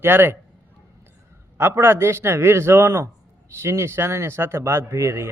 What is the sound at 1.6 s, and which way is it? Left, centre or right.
Speech, right.